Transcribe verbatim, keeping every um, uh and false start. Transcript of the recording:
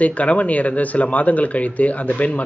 கணவன் இறந்த சில மாதங்கள் கழித்து அந்த பெண்.